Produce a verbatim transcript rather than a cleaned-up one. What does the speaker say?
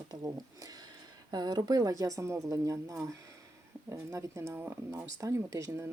Каталогу. Робила я замовлення на, навіть не на, на останньому тижні,